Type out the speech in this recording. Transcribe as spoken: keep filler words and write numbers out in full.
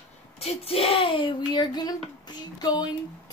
Today we are gonna be going.